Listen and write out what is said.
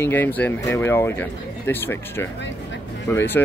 Games in, here we are again. This fixture, whether it's